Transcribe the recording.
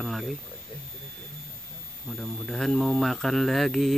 Lagi. Mudah-mudahan mau makan lagi.